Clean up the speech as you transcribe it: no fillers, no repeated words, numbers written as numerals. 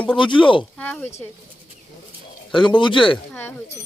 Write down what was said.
সম্পর্ক হয়েছিল? হ্যাঁ, হয়েছে। শারীরিক সম্পর্ক হয়েছে? হ্যাঁ, হয়েছে।